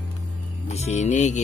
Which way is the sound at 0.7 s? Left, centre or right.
Left.